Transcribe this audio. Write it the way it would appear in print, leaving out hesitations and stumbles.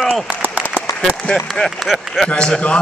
Guys look.